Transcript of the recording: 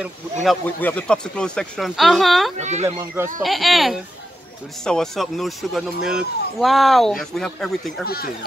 We have the popsicle section too. We have the lemongrass popsicles. With soursop, no sugar, no milk. Wow. Yes, we have everything, everything.